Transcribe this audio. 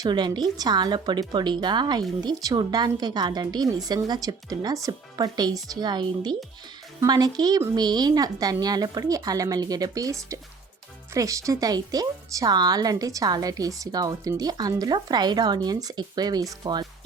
చూడండి, చాలా పొడి పొడిగా అయింది. చూడ్డానికే కాదండి, నిజంగా చెప్తున్నా, సూపర్ టేస్టీగా అయింది. మనకి మెయిన్ ధనియాల పొడి, అల్లం ఎల్లిగడ్డ పేస్ట్ ఫ్రెష్ది అయితే చాలా అంటే చాలా టేస్టీగా అవుతుంది. అందులో ఫ్రైడ్ ఆనియన్స్ ఎక్కువ వేసుకోవాలి.